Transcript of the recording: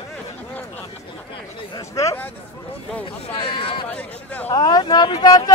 All right, now we got.